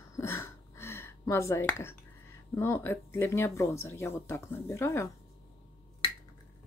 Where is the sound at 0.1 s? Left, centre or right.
Centre.